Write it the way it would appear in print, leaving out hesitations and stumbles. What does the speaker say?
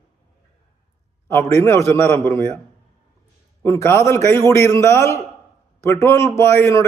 அப்படின்னு அவர் சொன்னாராம் பெருமையா. உன் காதல் கைகூடி இருந்தால் பெட்ரோல் பாயினுடைய.